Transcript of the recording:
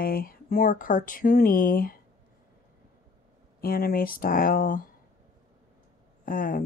More cartoony anime style.